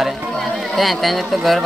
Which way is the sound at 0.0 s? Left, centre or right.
Centre.